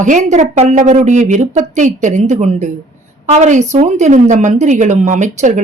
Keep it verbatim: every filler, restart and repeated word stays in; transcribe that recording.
மகேந்திர பல்லவருடைய விருப்பத்தை தெரிந்து கொண்டு அவரை சூழ்ந்திருந்த மந்திரிகளும் அமைச்சர்களும்.